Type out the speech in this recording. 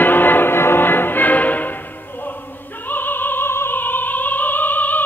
(no speech)